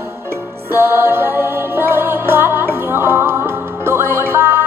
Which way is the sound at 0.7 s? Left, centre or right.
Right.